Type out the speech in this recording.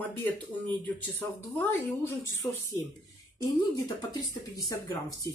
Обед у меня идет часа в 2 и ужин часов 7. И они где-то по 350 грамм все.